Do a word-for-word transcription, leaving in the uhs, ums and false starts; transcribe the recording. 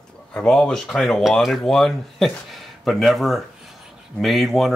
I've always kind of wanted one, but never made one.